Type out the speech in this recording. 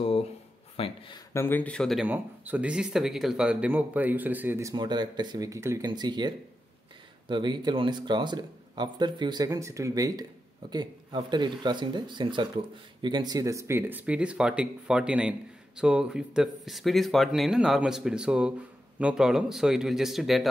So fine. Now I'm going to show the demo. So this is the vehicle for demo. I usually see this Motorac taxi vehicle. You can see here the vehicle one is crossed. After few seconds it will wait. Okay, after it crossing the sensor 2, you can see the speed. Speed is 49. So if the speed is 49, normal speed, so no problem. So it will just data.